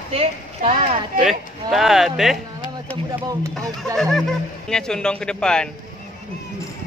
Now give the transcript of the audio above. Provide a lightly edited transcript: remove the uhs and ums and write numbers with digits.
Te, ta, te. Ta, te. Macam budak baru berjalan. Nya condong ke depan.